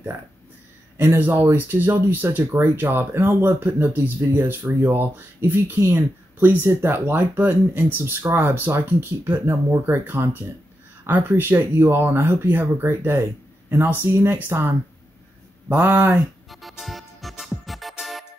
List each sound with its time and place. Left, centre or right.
1.1 s speech: right
15.7 s speech: right
16.4 s music: centre